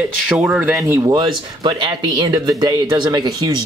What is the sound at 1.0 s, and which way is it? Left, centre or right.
Speech, right.